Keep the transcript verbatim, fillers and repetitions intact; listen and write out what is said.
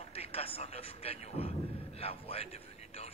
P K cent neuf Gagnoa. La voie est devenue dangereuse.